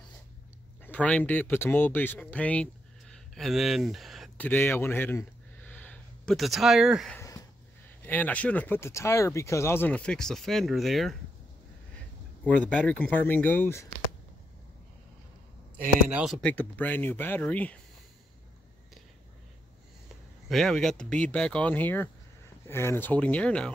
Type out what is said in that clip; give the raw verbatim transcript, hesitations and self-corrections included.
Primed it, put some oil-based paint, and then today I went ahead and put the tire. And I shouldn't have put the tire because I was gonna fix the fender there where the battery compartment goes. And I also picked up a brand new battery. But yeah, we got the bead back on here and it's holding air now.